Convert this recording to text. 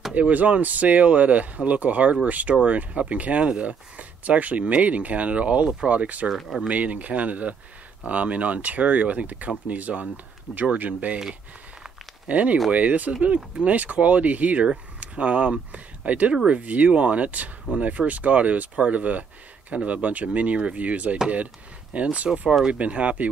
It was on sale at a local hardware store up in Canada. It's actually made in Canada. All the products are made in Canada. In Ontario, I think the company's on Georgian Bay. Anyway, this has been a nice quality heater. I did a review on it when I first got it. It was part of a kind of a bunch of mini reviews I did, and so far we've been happy.